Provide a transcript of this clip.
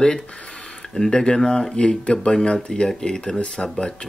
መሬት እንደገና የይገባኛል ጥያቄ የተነሳባቸው።